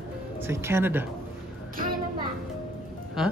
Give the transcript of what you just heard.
Say Canada. Canada. Huh?